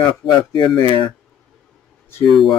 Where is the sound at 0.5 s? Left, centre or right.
Left.